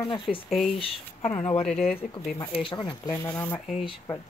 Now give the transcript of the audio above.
don't know if it's age. I don't know what it is. It could be my age. I'm going to blame it on my age, but